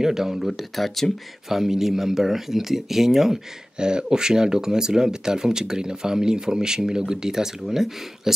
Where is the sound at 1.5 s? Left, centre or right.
Centre.